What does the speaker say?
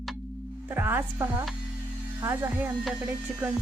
तर आज पहा, आज आहे आमच्याकडे चिकन.